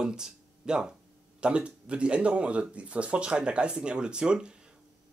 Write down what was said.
Und ja, damit wird die Änderung oder das Fortschreiten der geistigen Evolution.